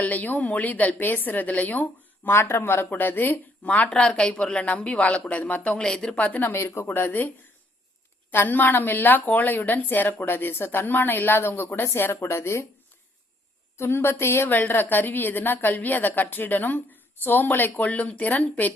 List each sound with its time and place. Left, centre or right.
0.0 s a woman's voice: left
2.3 s a woman's voice: left
3.6 s speech: centre
6.4 s a woman's voice: left
8.3 s a woman's voice: left
13.7 s a woman's voice: left